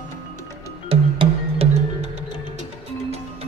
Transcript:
(no speech)